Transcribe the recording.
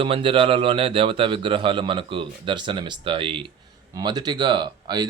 మందిరాలలోనే దేవతా విగ్రహాలు మనకు దర్శనమిస్తాయి. మొదటిగా 5.